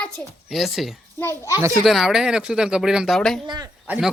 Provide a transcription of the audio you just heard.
છે. એસી. નહીં. નક્ષુતન આવડે હે? નક્ષુતન કબડ્ડી રમતા આવડે? ના.